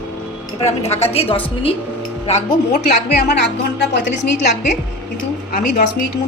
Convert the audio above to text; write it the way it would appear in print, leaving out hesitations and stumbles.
এবার আমি ঢাকা দিয়ে 10 মিনিট রাখবো। মোট লাগবে আমার আধ ঘন্টা 45 মিনিট লাগবে, কিন্তু আমি 10 মিনিট।